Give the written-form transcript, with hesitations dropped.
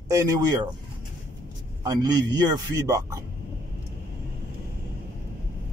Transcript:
Anywhere and leave your feedback.